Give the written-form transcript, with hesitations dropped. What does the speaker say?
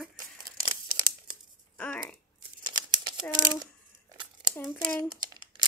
Alright, so same thing.